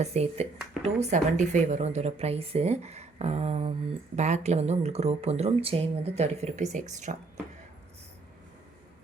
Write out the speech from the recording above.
சேர்த்து 275 வரும் இதோட ப்ரைஸு. பேக்கில் வந்து உங்களுக்கு ரோப் வந்துடும். செயின் வந்து 35 ருபீஸ் எக்ஸ்ட்ரா.